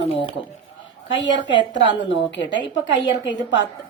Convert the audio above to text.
നോക്കും. കയ്യിറക്കം എത്രയാന്ന് നോക്കിയിട്ട് ഇപ്പൊ കയ്യിറക്കം ഇത് 10.